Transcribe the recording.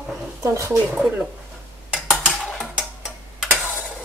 تنخويه كله.